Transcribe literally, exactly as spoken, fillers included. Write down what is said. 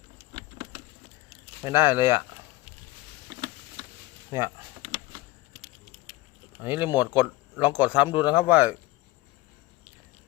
ไม่ได้เลยอะ่ะ เนี่ย อันนี้รีโมทกดลองกดซ้ำดูนะครับว่า